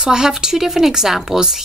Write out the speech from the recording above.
So I have two different examples.